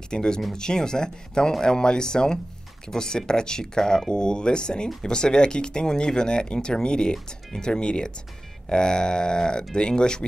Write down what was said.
Aqui tem 2 minutinhos, né? Então é uma lição que você pratica o listening e você vê aqui que tem um nível, né? Intermediate, intermediate. The English we